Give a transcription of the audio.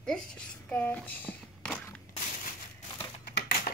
This is Stitch.